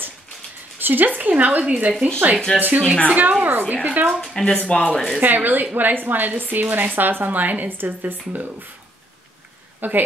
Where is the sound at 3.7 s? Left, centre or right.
Right.